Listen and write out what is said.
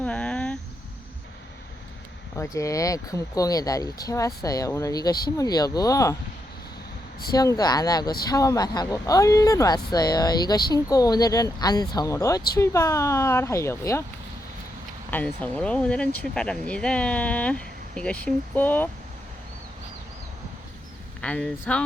와. 어제 금꽁에 다리 캐왔어요. 오늘 이거 심으려고 수영도 안 하고 샤워만 하고 얼른 왔어요. 이거 신고 오늘은 안성으로 출발하려고요. 안성으로 오늘은 출발합니다. 이거 심고 안성.